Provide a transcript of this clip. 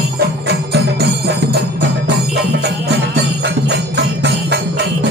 (no speech)